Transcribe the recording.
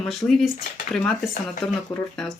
Можливість приймати санаторно-курортне.